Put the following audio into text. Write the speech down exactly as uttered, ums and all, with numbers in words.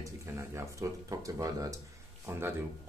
Energy. I've talked about that under the.